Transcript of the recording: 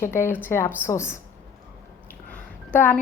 সেটাই হচ্ছে আফসোস। তো আমি।